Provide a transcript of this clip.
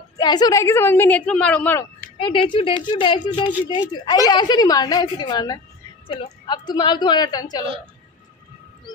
ऐसे हो रहा है कि समझ में नहीं है। चलो मारो मारो, ए डेचू डेचू डेचू डेचू डेचू, अरे ऐसे नहीं मारना, ऐसे नहीं मारना। चलो अब तुम्हारा टर्न, चलो।